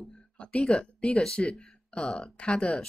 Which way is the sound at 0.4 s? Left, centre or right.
Left.